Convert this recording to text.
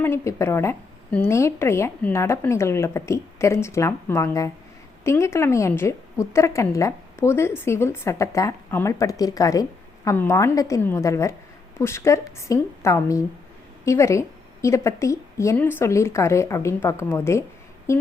மணி பேப்பரோட நேற்றைய நடப்பு நிகழ்வுகளை பற்றி தெரிஞ்சுக்கலாம் வாங்க. திங்கட்கிழமை அன்று உத்தரகண்டில் பொது சிவில் சட்டத்தை அமல்படுத்தியிருக்காரு அம்மாநிலத்தின் முதல்வர் புஷ்கர் சிங் தாமி. இவர் இதை பற்றி என்ன சொல்லியிருக்காரு அப்படின்னு பார்க்கும்போது,